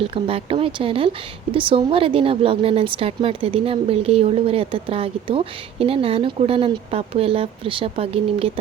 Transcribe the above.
Welcome back to my channel. ಇದು ಸೋಮವಾರ ದಿನ ವ್ಲಾಗ್ನ ನಾನು ಸ್ಟಾರ್ಟ್ ಮಾಡ್ತಾಯಿದ್ದೀನಿ. ಬೆಳಗ್ಗೆ 7:30 ಹತ್ತತ್ರ ಆಗಿತ್ತು. ಇನ್ನು ನಾನು ಕೂಡ ನನ್ನ ಪಾಪು ಎಲ್ಲ ಫ್ರೆಶ್ ಅಪ್ ಆಗಿ ನಿಮಗೆ.